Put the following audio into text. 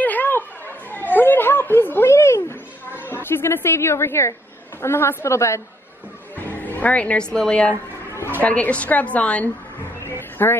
Need help! We need help! He's bleeding! She's gonna save you over here on the hospital bed. All right, Nurse Lilia. Gotta get your scrubs on. All right.